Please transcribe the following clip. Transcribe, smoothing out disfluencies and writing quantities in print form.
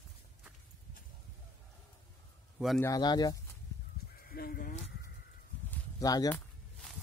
Vườn nhà ra chưa? Đang ra. Dài chưa?